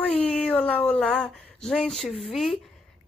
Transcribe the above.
Oi, olá, olá. Gente, vi.